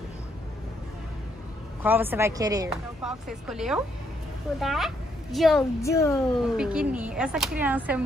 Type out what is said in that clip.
Qual você vai querer? Então, qual que você escolheu? O da Jojo. Um pequenininho. Essa criança é